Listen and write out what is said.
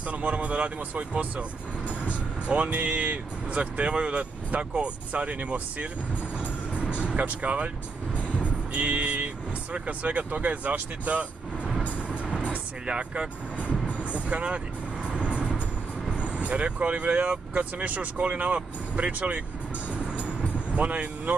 Moramo da radimo svoj posao. Oni zahtevaju da tako carinimo sir, kačkavalj, i svrha svega toga je zaštita seljaka u Kanadi. Ja rekao, ali bre, ja kad sam išao u školi nama pričali onaj.